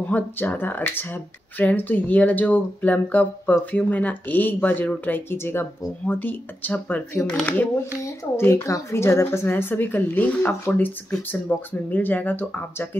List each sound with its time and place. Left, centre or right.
0.1 s speech: left
8.4 s speech: left